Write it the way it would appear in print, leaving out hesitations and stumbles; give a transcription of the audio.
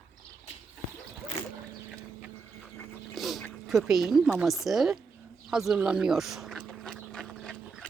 Köpeğin maması hazırlanıyor.